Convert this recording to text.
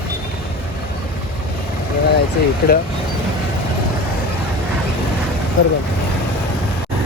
आपल्याला जायचं इकडं. बरोबर.